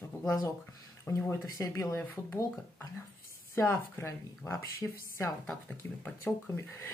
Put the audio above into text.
Глазок. У него эта вся белая футболка, она вся в крови, вообще вся, вот так, вот такими потеками.